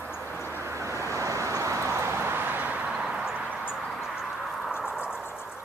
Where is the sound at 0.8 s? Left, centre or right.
Right.